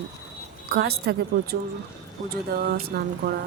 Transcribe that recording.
কাজ থাকে প্রচুর, পুজো দেওয়া, স্নান করা।